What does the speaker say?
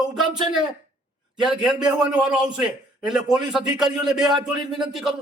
ઉગામશે ને ત્યારે ઘેર બેહવાનો વારો આવશે. એટલે પોલીસ અધિકારીઓને બે હાથ જોડીને વિનંતી કરું.